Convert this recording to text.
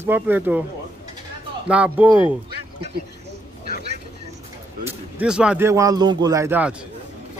Small plate oh. Na bowl. This one dey one longo like that.